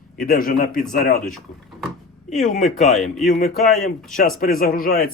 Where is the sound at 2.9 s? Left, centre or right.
Centre.